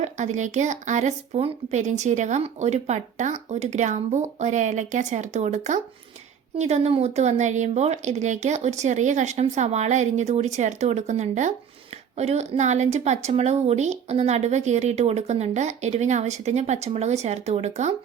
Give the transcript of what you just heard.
അതിലേക്ക് അര സ്പൂൺ പെരിഞ്ചീരകം, ഒരു പട്ട, ഒരു ഗ്രാമ്പു, ഒരു ഏലക്ക ചേർത്ത് കൊടുക്കാം. ഇനി ഇതൊന്ന് മൂത്ത് വന്നു കഴിയുമ്പോൾ ഇതിലേക്ക് ഒരു ചെറിയ കഷ്ണം സവാള അരിഞ്ഞത് കൂടി ചേർത്ത് കൊടുക്കുന്നുണ്ട്. ഒരു 4-5 പച്ചമുളക് കൂടി ഒന്ന് നടുവ് കീറിയിട്ട് കൊടുക്കുന്നുണ്ട്. എരിവിന് ആവശ്യത്തിന് പച്ചമുളക് ചേർത്ത് കൊടുക്കാം.